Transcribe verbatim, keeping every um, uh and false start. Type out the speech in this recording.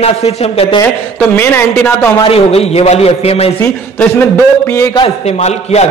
Switch हम कहते हैं। तो मेन एंटीना तो हमारी हो गई ये वाली F E M I C, तो इसमें दो पीए का इस्तेमाल किया।